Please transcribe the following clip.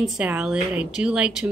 Salad. I do like to